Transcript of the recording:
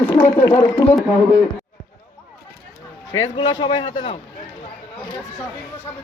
শুভেচ্ছা স্মারক তুলে দেখা হবে। ফ্রেশগুলো সবাই হাতে নাও।